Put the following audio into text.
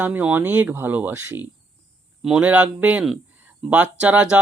আমি অনেক ভালোবাসি। মনে রাখবেন, বাচ্চারা যা